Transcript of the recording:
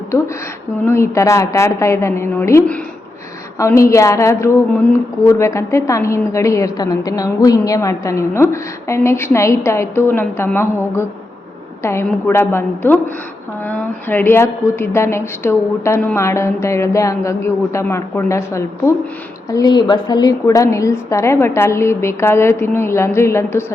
ಇವನು ಈ ಥರ ಆಟ ಆಡ್ತಾ ಇದ್ದಾನೆ ನೋಡಿ. ಅವನಿಗೆ ಯಾರಾದರೂ ಮುಂದೆ ಕೂರಬೇಕಂತೆ, ತಾನು ಹಿಂದ್ಗಡೆ ಏರ್ತಾನಂತೆ. ನನಗೂ ಹೀಗೆ ಮಾಡ್ತಾನೆ ಇವನು. And next night ಆಯಿತು, ನಮ್ಮ ತಮ್ಮ ಹೋಗೋಕ್ಕೆ ಟೈಮ್ ಕೂಡ ಬಂತು. ರೆಡಿಯಾಗಿ ಕೂತಿದ್ದ. ನೆಕ್ಸ್ಟ್ ಊಟನೂ ಮಾಡು ಅಂತ ಹೇಳಿದೆ, ಹಂಗಾಗಿ ಊಟ ಮಾಡ್ಕೊಂಡ ಸ್ವಲ್ಪ. ಅಲ್ಲಿ ಬಸ್ಸಲ್ಲಿ ಕೂಡ ನಿಲ್ಲಿಸ್ತಾರೆ, ಬಟ್ ಅಲ್ಲಿ ಬೇಕಾದರೆ ತಿನ್ನು, ಇಲ್ಲಾಂದರೆ ಇಲ್ಲಂತೂ.